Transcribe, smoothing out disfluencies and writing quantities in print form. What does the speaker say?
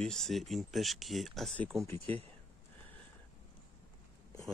C'est une pêche qui est assez compliquée.